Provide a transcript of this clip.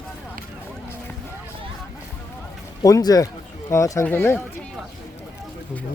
언제? 아, 작년에?